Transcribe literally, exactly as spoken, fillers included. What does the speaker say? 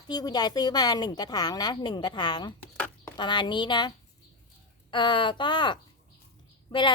ที่คุณยายซื้อมาหนึ่งกระถางนะหนึ่งกระถาง ประมาณนี้นะ เอ่อก็ เวลา